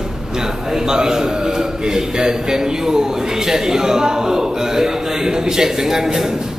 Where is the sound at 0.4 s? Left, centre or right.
Centre.